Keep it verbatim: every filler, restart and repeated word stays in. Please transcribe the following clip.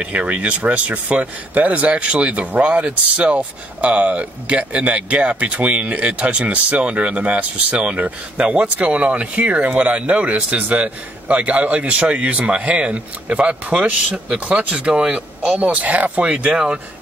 Here where you just rest your foot, that is actually the rod itself uh, get in that gap between it touching the cylinder and the master cylinder. Now what's going on here, and what I noticed is that, like I'll even show you using my hand, if I push, the clutch is going almost halfway down.